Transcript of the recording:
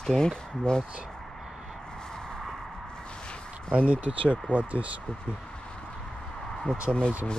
Thing, but I need to check what this could be. Looks amazing.